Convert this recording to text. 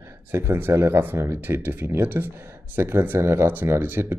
Sequenzielle Rationalität definiert ist. Sequenzielle Rationalität.